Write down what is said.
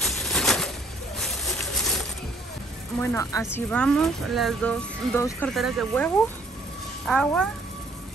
Bueno, así vamos, las dos carteras de huevo, agua.